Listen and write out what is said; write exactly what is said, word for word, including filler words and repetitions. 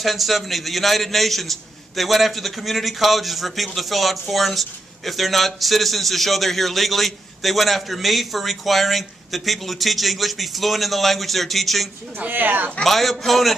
ten seventy, the United Nations, they went after the community colleges for people to fill out forms if they're not citizens to show they're here legally. They went after me for requiring that people who teach English be fluent in the language they're teaching. Yeah. My opponent